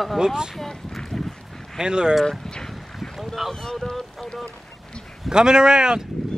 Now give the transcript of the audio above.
Whoops. Handler error. Hold on, hold on, hold on. Coming around.